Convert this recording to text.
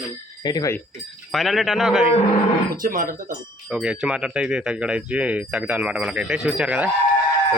85 final rate అన్న ఒక? వచ్చి మాట్లాడితే తగ్గుతుంది. ఓకే, వచ్చి మాట్లాడితే ఇది ఇక్కడ వచ్చి తగ్గుతా అనమాట మనకైతే. చూసినారు కదా.